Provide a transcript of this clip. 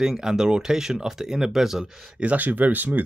And the rotation of the inner bezel is actually very smooth.